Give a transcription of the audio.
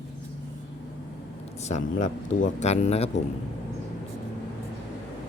สำหรับตัวกันนะครับผม